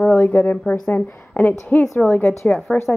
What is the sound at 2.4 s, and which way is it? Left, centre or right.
Speech, left.